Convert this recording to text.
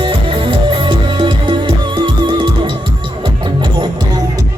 ลูก